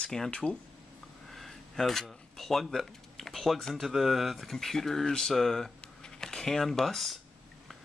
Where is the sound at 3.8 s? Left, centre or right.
Centre.